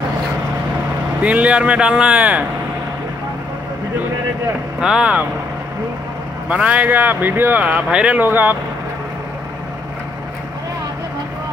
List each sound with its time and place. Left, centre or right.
1.2 s a man's voice: centre
4.7 s a man's voice: centre
6.5 s speech: centre
7.6 s a man's voice: centre
8.2 s speech: right